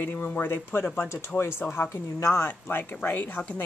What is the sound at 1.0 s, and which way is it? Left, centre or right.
Speech, left.